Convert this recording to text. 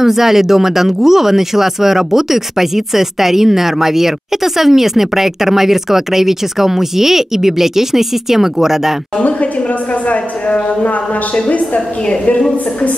В зале дома Дангулова начала свою работу экспозиция «Старинный Армавир». Это совместный проект Армавирского краеведческого музея и библиотечной системы города. Мы хотим рассказать на нашей выставке, вернуться к